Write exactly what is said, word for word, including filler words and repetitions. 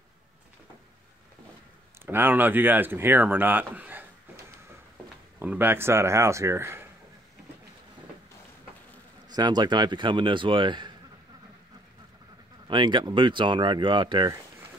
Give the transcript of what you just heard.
And I don't know if you guys can hear them or not on the back side of the house here. Sounds like they might be coming this way. I ain't got my boots on or I'd go out there.